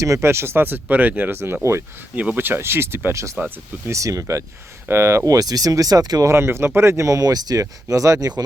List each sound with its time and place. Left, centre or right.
0.0 s speech: right
2.1 s speech: right
6.2 s speech: right
7.6 s speech: right